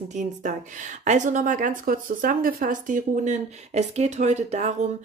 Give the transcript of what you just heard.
Dienstag. Also nochmal ganz kurz zusammengefasst die Runen. Es geht heute darum,